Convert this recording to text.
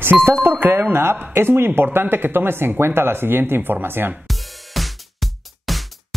Si estás por crear una app, es muy importante que tomes en cuenta la siguiente información.